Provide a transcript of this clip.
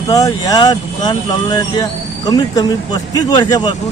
तर या दुकान चालवण्याच्या कमीत कमी 35 वर्षापासून.